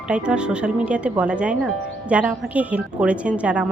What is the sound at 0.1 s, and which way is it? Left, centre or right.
A woman's voice, centre.